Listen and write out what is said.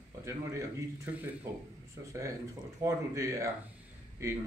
Og den måtte jeg lige tygge lidt på. Så sagde han, tror du det er en